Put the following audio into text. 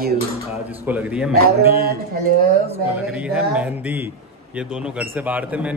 आज इसको लग रही है मेहंदी, इसको लग रही है मेहंदी। ये दोनों घर से बाहर थे, मैं।